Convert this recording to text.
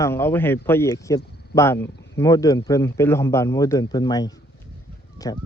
เอาไปให้พ่อเอกเฮ็ดบ้านโมเดิร์นเพิ่นไปล้อมบ้านโมเดิร์นเพิ่นใหม่ ครับ